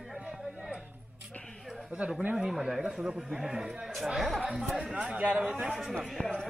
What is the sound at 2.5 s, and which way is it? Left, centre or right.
A man's voice, centre.